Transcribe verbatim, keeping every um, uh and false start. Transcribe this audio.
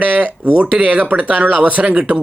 Vote രേഖപ്പെടുത്താനുള്ള അവസരം കിട്ടുമ്പോൾ.